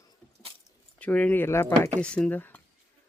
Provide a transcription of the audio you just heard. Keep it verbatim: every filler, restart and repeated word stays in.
చూడండి ఎలా పాకేసిందో.